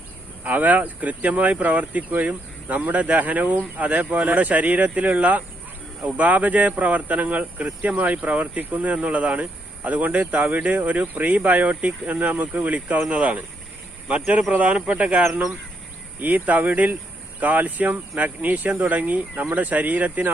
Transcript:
അവ കൃത്യമായി പ്രവർത്തിക്കുകയും നമ്മുടെ ദഹനവും അതേപോലെ നമ്മുടെ ശരീരത്തിലുള്ള ഉപാപചയ പ്രവർത്തനങ്ങൾ കൃത്യമായി പ്രവർത്തിക്കുന്നു എന്നുള്ളതാണ്. അതുകൊണ്ട് തവിട് ഒരു പ്രീബയോട്ടിക് എന്ന് നമുക്ക് വിളിക്കാവുന്നതാണ്. മറ്റൊരു പ്രധാനപ്പെട്ട കാരണം, ഈ തവിടിൽ കാൽസ്യം, മഗ്നീഷ്യം തുടങ്ങി നമ്മുടെ ശരീരത്തിന്